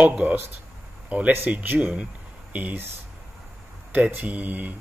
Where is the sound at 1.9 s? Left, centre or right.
Right.